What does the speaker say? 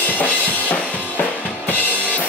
(no speech)